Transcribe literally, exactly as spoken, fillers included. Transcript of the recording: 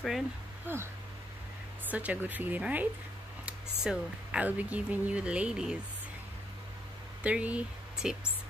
Friend, oh, such a good feeling, right? So I will be giving you ladies three tips.